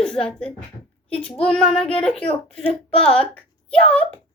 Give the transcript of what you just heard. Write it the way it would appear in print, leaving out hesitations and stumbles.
Zaten. Hiç bulmana gerek yok. Direkt bak. Yap.